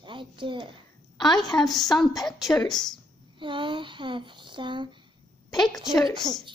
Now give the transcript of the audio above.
I do. I have some pictures. I have some pictures.